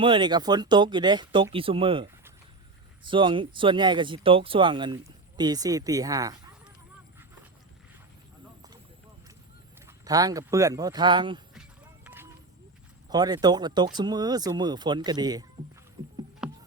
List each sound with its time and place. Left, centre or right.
0.0 s speech: centre
9.8 s speech: centre
12.0 s a sound: centre
13.1 s speech: centre
16.0 s heart sounds: centre
16.4 s music: centre